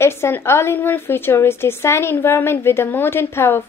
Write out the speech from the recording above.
It's an all-in-one futuristic design environment with a modern, powerful.